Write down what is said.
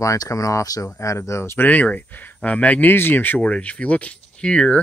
Vines coming off, so added those. But at any rate, magnesium shortage. If you look here.